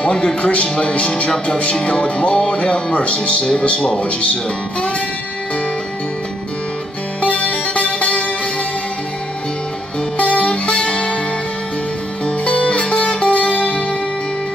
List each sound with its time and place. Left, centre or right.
0.1 s speech: centre
0.4 s speech: left
7.2 s music: left
10.1 s music: left
10.5 s music: left
12.3 s music: left